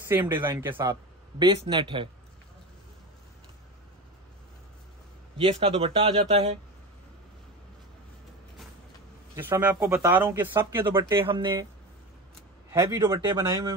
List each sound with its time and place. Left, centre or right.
0.1 s speech: centre
5.4 s speech: centre
9.3 s speech: centre
12.7 s speech: centre